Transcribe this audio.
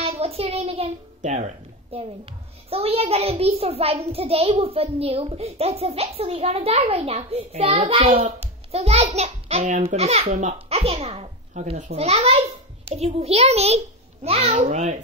And what's your name again? Darren. Darren. So we are going to be surviving today with a noob that's eventually going to die right now. Hey, so guys, no, hey, I'm going to swim up. Okay, I'm out. How can I swim up? So now, guys, if you hear me, now. All right.